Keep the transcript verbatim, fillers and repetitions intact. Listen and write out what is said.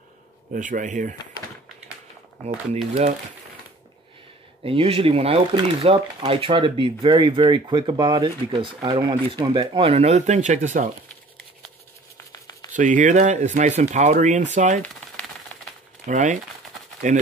It's right here. I'll open these up. And usually when I open these up, I try to be very, very quick about it because I don't want these going back. Oh, and another thing, check this out. So you hear that? It's nice and powdery inside. All right? And